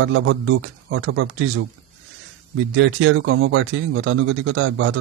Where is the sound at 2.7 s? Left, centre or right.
Right.